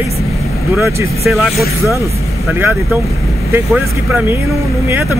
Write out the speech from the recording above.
durante sei lá quantos anos, tá ligado? Então tem coisas que pra mim não me entra.